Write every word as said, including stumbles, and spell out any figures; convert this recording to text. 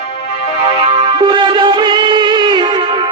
দূরে যাবি।